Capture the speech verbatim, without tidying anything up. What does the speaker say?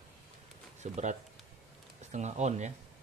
Seberat setengah on ya.